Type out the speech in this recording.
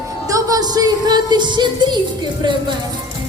До вашої хати щедрівки привез.